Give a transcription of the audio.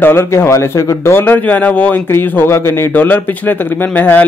Dollar के हवाले से कि डॉलर जो है ना वो इंक्रीज होगा कि नहीं। डॉलर पिछले तकरीबन मैं